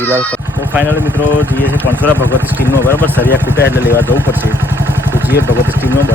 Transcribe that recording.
તો ફાઇનલી મિત્રો, જઈએ છે પણસોરા ભગવતી સ્ટીલમાં, બરાબર? સરિયા ખૂટ્યા એટલે લેવા જવું પડશે. તો જઈએ ભગવતી સ્ટીલમાં.